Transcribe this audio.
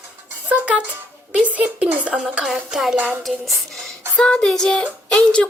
Fakat biz hepimiz ana karakterlerdeniz. Sadece en çok